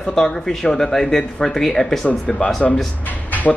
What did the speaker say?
Photography show that I did for 3 episodes, diba? So I'm just putting